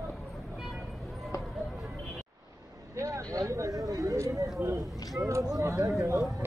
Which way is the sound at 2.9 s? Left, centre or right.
Right.